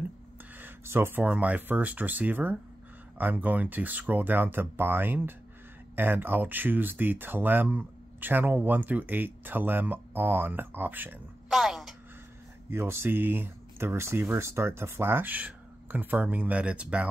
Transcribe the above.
So for my first receiver, I'm going to scroll down to bind, and I'll choose the Telem channel 1 through 8 Telem on option. Bind. You'll see the receiver start to flash, confirming that it's bound.